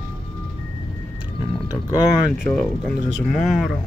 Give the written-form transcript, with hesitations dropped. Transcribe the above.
Un motoconcho, buscándose su moro.